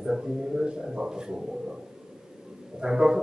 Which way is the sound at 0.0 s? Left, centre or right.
Centre.